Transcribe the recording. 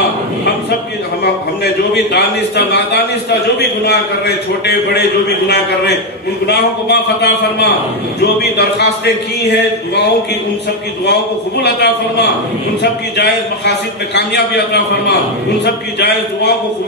हम सब की हमने जो भी दानिस्ता नादानिस्ता जो भी गुनाह कर रहे हैं, छोटे बड़े जो भी गुनाह कर रहे हैं, उन गुनाहों को माफ अता फरमा। जो भी दरखास्तें की हैं दुआओं की, उन सब की दुआओं को कबूल अता फरमा। उन सब की जायज़ मकासिद में कामयाबी अता फरमा। उन सब की जायज़ दुआओं को।